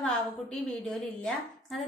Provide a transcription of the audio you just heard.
വാവക്കുട്ടി വീഡിയോയിലില്ല. അത്.